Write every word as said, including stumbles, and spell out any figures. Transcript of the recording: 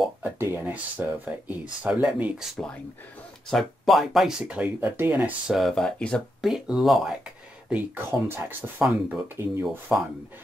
What a D N S server is. So let me explain. So by basically, a D N S server is a bit like the contacts, the phone book in your phone.